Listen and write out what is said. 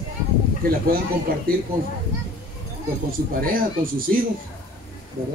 Que la puedan compartir con su pareja, con sus hijos, ¿verdad?